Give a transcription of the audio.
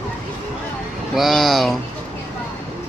Wow.